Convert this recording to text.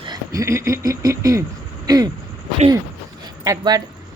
একবার।